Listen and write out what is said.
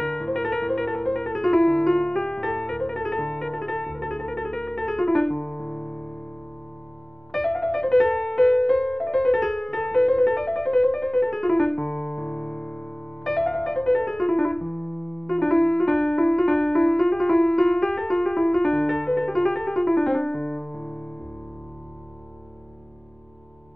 (no speech)